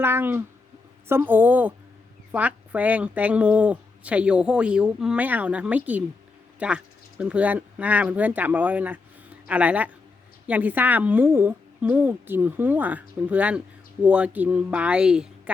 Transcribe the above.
ลัง ส้มโอ ฟักแฟง แตงโมชัยโยโฮหิวไม่เอานะ ไม่กินจ้ะเพื่อนๆนะเพื่อนๆจำเอาไว้นะ อะไรละ อย่างที่ซ่าหมูกินหัวเพื่อนๆวัวกินใบ